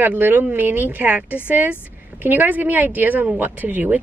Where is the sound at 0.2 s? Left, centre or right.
Right.